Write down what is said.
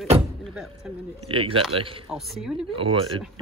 In about 10 minutes. Yeah, exactly. I'll see you in a bit. All right.